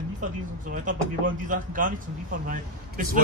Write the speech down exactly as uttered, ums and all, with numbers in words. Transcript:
Lieferdienst und so weiter, aber wir wollen die Sachen gar nicht zum Liefern, weil bis wir